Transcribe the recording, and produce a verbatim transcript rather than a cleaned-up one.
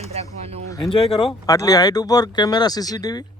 રાખવાનું. એન્જોય કરો. આટલી હાઈટ ઉપર કેમેરા, સીસીટીવી.